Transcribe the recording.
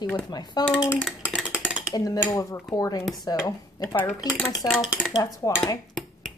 With my phone in the middle of recording, so if I repeat myself, that's why.